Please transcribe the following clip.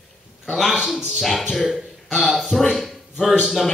Colossians chapter 3, verse number